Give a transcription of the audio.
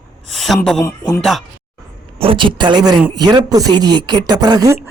சம்பவம் உண்டா? புரட்சித் தலைவரின் இறப்பு செய்தியை கேட்ட பிறகு.